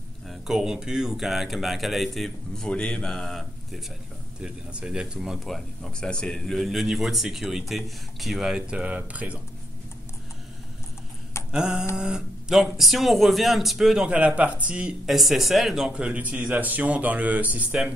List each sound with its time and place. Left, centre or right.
0.3 s speech: centre
4.4 s speech: centre
11.5 s a sound: centre
12.0 s speech: centre
15.9 s speech: centre